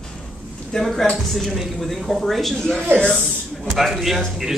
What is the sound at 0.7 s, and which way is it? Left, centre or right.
A woman's voice, centre.